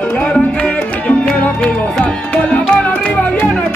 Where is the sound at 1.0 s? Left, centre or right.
Centre.